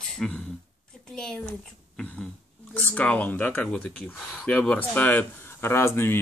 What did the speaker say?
Приклеиваются. К скалам, да, как бы такие, и обрастают разными.